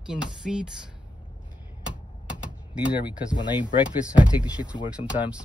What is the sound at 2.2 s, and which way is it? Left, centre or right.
Typing, centre.